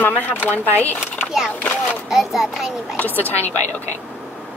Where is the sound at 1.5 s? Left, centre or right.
Left.